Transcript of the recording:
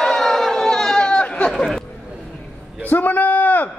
Sumenep.